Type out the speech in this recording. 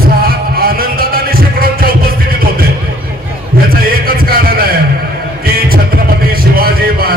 उत्साहात, आनंदात आणि शेकडोंच्या उपस्थितीत होते. याचं एकच कारण आहे की छत्रपती शिवाजी.